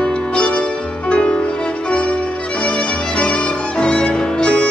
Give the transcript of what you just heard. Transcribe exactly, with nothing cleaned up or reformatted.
(no speech)